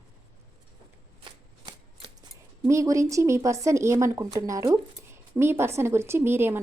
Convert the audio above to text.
మీ గురించి మీ పర్సన్ ఏమనుకుంటున్నారు? మీ పర్సన్ గురించి మీరేమను?